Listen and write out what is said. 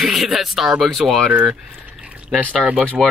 Get that Starbucks water. That Starbucks water.